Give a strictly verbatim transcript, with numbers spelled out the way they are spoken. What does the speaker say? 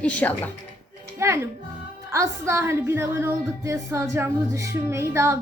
İnşallah. Yani asla hani bin abone olduk diye salacağımızı düşünmeyi daha.